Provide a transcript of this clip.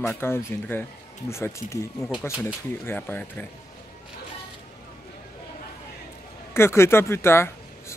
Quand il viendrait nous fatiguer, ou encore quand son esprit réapparaîtrait. Quelque temps plus tard,